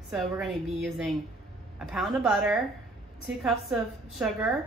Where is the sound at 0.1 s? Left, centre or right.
Centre.